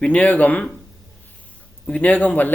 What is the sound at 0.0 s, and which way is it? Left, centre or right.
Speech, left.